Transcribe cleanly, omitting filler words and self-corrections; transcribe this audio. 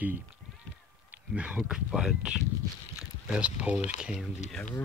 Milk fudge. Best Polish candy ever.